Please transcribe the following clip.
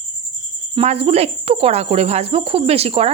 মাছগুলো একটু কড়া করে ভাজবো, খুব বেশি কড়া।